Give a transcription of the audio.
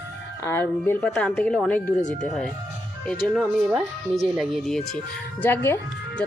আর বেলপাতা আনতে গেলে অনেক দূরে যেতে হয়, এর জন্য আমি এবার নিজেই লাগিয়ে দিয়েছি। যাকগে।